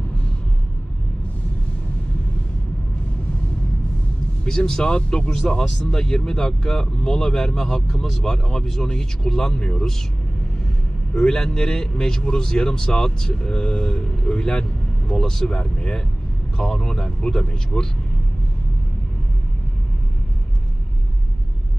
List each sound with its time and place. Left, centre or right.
4.5 s a man's voice: centre
11.1 s a man's voice: centre